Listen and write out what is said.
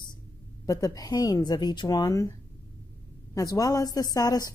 But the pains of each one, as well as the satisfaction.